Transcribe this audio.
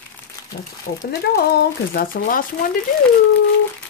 Let's open the doll, because that's the last one to do.